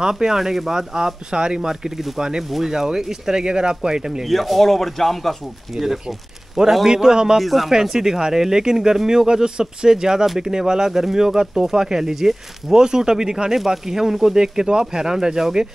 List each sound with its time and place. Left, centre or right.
0.0 s speech: centre
4.3 s speech: centre
5.7 s speech: centre
7.3 s speech: centre
7.7 s speech: centre